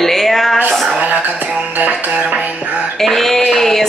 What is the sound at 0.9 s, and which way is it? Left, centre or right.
Speech, right.